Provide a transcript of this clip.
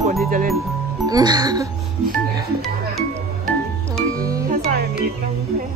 ควรที่จะเล่น ถ้าใส่แบบนี้ต้องให้